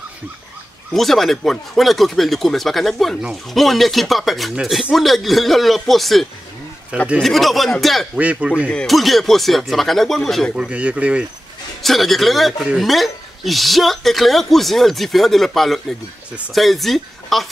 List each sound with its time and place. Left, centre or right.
0.9 s speech: centre
8.2 s speech: centre
8.6 s speech: centre
10.5 s speech: centre
11.8 s speech: centre